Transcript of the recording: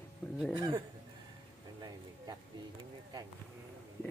Dễ. Cái này mình chặt đi những cái cành.